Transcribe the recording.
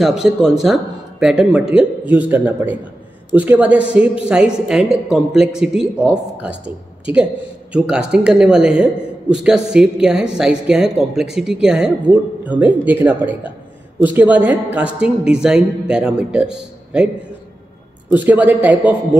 हिसाब से कौन सा pattern material use करना पड़ेगा। उसके बाद है shape, size and complexity of casting, ठीक है। जो कास्टिंग करने वाले हैं उसका शेप क्या है, साइज क्या है, कॉम्प्लेक्सिटी क्या है, वो हमें देखना पड़ेगा। उसके बाद है casting design parameters, right. उसके बाद है टाइप ऑफ।